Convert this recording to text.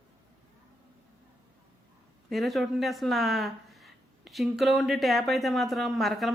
మీరే చూడండి, అసలు నా షింక్లో ఉండే ట్యాప్ అయితే మాత్రం మరకలు.